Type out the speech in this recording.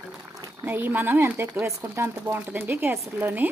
నెయ్యి మనం ఎంత ఎక్కువ వేసుకుంటే అంత బాగుంటుందండి కేసరిలోని.